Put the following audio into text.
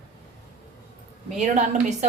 మీరు నన్ను మిస్.